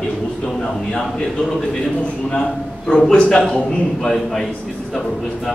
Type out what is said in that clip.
Que busca una unidad amplia de todos los que tenemos una propuesta común para el país, que es esta propuesta.